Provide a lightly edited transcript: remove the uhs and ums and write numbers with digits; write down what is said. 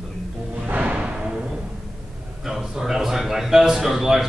The Born War. No, Battlestar Galactica. Battlestar Galactica.